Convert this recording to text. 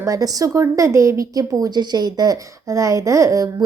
മനസ്സുകൊണ്ട് ദേവിക്ക് പൂജ ചെയ്ത്, അതായത്.